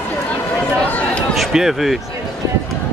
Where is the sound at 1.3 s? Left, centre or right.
Centre.